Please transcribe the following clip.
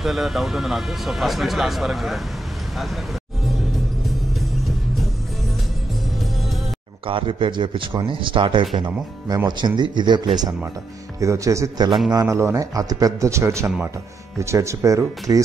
లేదా డౌట్ ఉంది నాకు. సో ఫస్ట్ నుంచి లాస్ట్ వరకు చూడండి. మేము కార్ రిపేర్ చేయించుకొని స్టార్ట్ అయిపోయినాము. మేము వచ్చింది ఇదే ప్లేస్ అనమాట. ఇది వచ్చేసి తెలంగాణలోనే అతిపెద్ద చర్చ్ అనమాట. ఈ చర్చ్ పేరు.